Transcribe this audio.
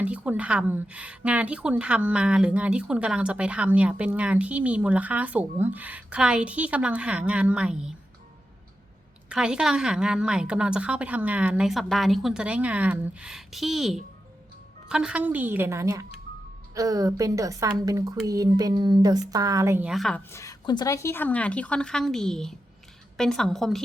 ที่คุณทำงานที่คุณทำมาหรืองานที่คุณกำลังจะไปทำเนี่ย เป็นงานที่มีมูลค่าสูง ใครที่กำลังหางานใหม่ ใครที่กำลังหางานใหม่กำลังจะเข้าไปทำงานในสัปดาห์นี้คุณจะได้งานที่ ค่อนข้างดีเลยนะเนี่ย เออ เป็น The Sun เป็น Queen เป็น The Star อะไรอย่างเงี้ยค่ะ คุณจะได้ที่ทำงานที่ค่อนข้างดี เป็นสังคมที่